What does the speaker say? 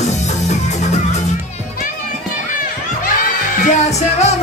Ya se va.